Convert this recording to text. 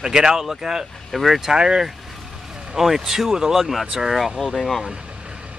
I get out, look at the rear tire. Only two of the lug nuts are holding on.